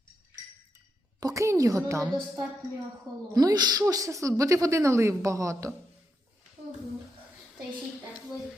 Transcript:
Покинь його Воно там. недостатньо холодне. Ну і що ж, бо ти води налив багато. Угу. Та ще й тепло.